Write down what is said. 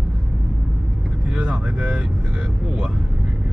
啤酒厂那个雾啊。